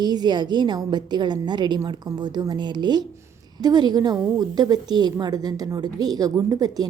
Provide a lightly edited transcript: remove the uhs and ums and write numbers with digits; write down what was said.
ಈಸಿಯಾಗಿ ನಾವು ಬತ್ತಿಗಳನ್ನು ರೆಡಿ ಮಾಡ್ಕೊಬೋದು ಮನೆಯಲ್ಲಿ. ಇದುವರೆಗೂ ನಾವು ಉದ್ದ ಬತ್ತಿ ಹೇಗೆ ಮಾಡೋದು ಅಂತ ನೋಡಿದ್ವಿ. ಈಗ ಗುಂಡು ಬತ್ತಿಯನ್ನು.